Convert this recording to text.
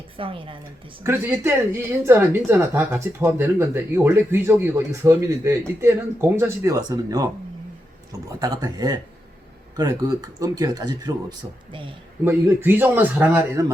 백성이라는 뜻이네요. 그렇죠. 이때는 이 인자나 민자나 다 같이 포함되는 건데 이게 원래 귀족이고 이거 서민인데 이때는 공자시대에 와서는요. 좀 왔다 갔다 해. 그래 그 엄격하게 따질 필요가 없어. 네. 뭐 이거 귀족만 사랑하라 이런.